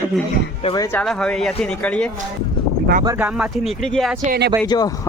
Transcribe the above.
તો ભાઈ ચાલો, હવે અહીંયાથી નીકળીએ. ભાભર ગામમાંથી નીકળી ગયા છે અને ભાઈ જો.